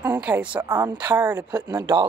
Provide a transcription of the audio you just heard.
Okay, so I'm tired of putting the dog